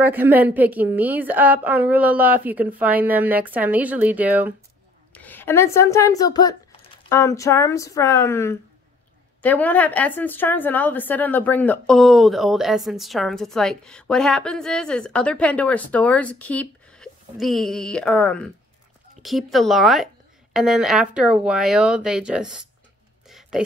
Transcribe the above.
Recommend picking these up on Rulala if you can find them next time. They usually do. And then sometimes they'll put charms from... They won't have Essence charms, and all of a sudden they'll bring the old, old Essence charms. It's like, what happens is other Pandora stores keep the lot, and then after a while they